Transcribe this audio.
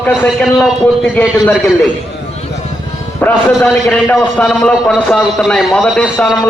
1 second లో పూర్తి చేయడం జరిగింది. ప్రస్తుతానికి రెండవ స్థానంలో కొనసాగుతున్నాయి. మొదటి స్థానంలో.